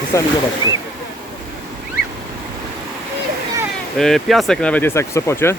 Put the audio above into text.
Sami zobaczcie. Piasek nawet jest jak w Sopocie.